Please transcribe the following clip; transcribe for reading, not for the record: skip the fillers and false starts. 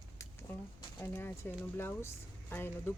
અને આ છે એનું બ્લાઉઝ, આ એનો.